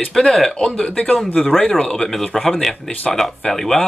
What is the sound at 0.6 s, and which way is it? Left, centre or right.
Speech, left.